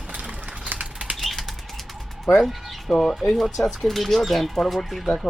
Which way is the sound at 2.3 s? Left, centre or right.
Centre.